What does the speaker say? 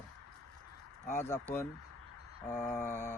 आज आपण